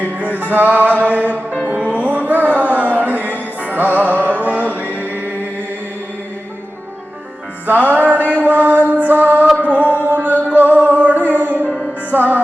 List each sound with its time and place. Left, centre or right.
0.0 s music: right
7.7 s music: right